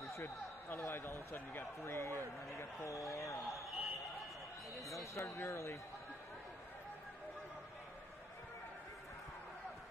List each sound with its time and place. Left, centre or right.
0.7 s speech: left
3.5 s a sound: centre
4.7 s speech: centre
5.1 s speech: left